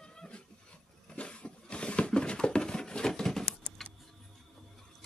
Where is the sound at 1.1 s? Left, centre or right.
Left.